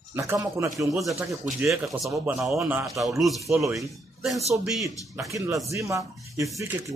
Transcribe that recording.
Na kama kuna kiongozi atake kujiweka kwa sababu anaona ata lose following, then so be it, lakini lazima ifike.